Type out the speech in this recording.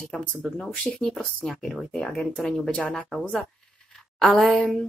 Říkám, co blbnou všichni, prostě nějaký dvojitý agent, to není vůbec žádná kauza. Ale